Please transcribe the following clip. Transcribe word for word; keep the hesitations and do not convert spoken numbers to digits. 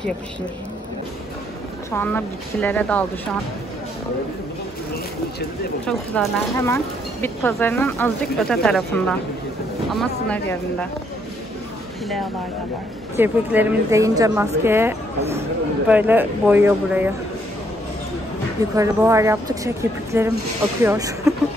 Yakışır. Tuanla bitkilere daldı şu an. Çok güzeller. Hemen bit pazarının azıcık öte tarafında. Ama sınır yerinde. Pilealar da var. Kirpiklerim değince maskeye böyle boyuyor burayı. Yukarı buhar yaptıkça kirpiklerim akıyor.